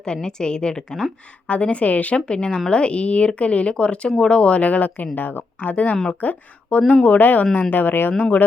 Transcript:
തന്നെ ചെയ്തെടുക്കണം. അതിന് ശേഷം പിന്നെ നമ്മൾ ഈ ഈർക്കലിയിൽ കുറച്ചും കൂടെ ഓലകളൊക്കെ ഉണ്ടാകും. അത് നമ്മൾക്ക് ഒന്നും കൂടെ ഒന്ന് എന്താ പറയുക, ഒന്നും കൂടെ.